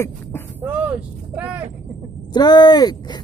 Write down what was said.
Terus, trek. Trek.